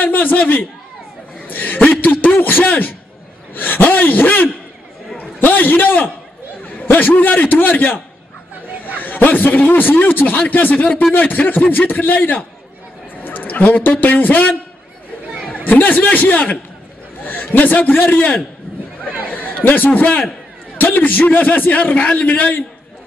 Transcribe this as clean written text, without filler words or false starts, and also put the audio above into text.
Ma ṣafi. Ittelti uqcac. Ayyen! Ayyen awa! Acu dar itwarga? Ad ffɣen ɣur-s yiwet, subḥanak a Sidi Ṛebbi ma yetxleq timci txellayna. Tameṭṭut yufan, tenna-as maci yaɣen. Tenna-as akk d rryal. Tenna-as ufan, qelleb jjib afasi ha 4 lemlayen.